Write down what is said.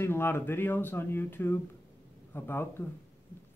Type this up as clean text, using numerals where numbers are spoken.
Seen a lot of videos on YouTube about the